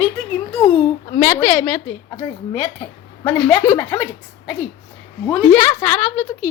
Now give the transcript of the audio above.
কিন্তু ম্যাথে ম্যাথে। আচ্ছা, ম্যাথে মানে ম্যাথমেটিক্স নাকি গণিত? ইয়া স্যার, আপনি তো কি।